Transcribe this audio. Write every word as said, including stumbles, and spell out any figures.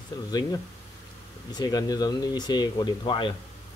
Rất là dính rồi. i xê gần như giống i xê của điện thoại rồi.